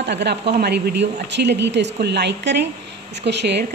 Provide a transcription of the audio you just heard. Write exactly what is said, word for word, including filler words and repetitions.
अगर आपको हमारी वीडियो अच्छी लगी तो इसको लाइक करें, इसको शेयर।